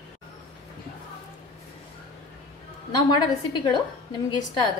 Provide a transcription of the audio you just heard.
ನಾವು ಮಾಡೋ ರೆಸಿಪಿಗಳು ನಿಮಗೆ ಇಷ್ಟ ಆದರೆ.